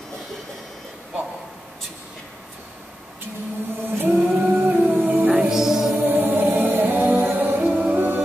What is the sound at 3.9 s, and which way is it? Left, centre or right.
Music, right.